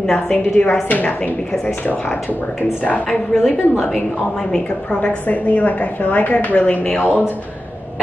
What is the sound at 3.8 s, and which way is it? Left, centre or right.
A woman's voice, centre.